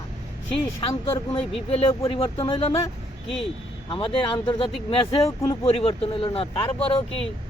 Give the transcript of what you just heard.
সেই শান্তর কোনো বিপিএলেও পরিবর্তন হইল না, কি আমাদের আন্তর্জাতিক ম্যাচেও কোনো পরিবর্তন হইল না। তারপরেও কি